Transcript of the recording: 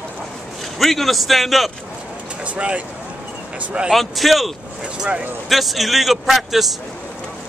We're going to stand up. That's right. That's right. Until That's right. this illegal practice.